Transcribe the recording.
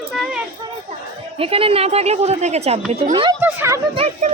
এখানে না থাকলে কোথা থেকে চাপবে তুমি? তো সামনে দেখতে।